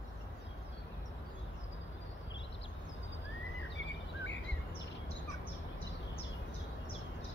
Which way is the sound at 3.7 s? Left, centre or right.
Left.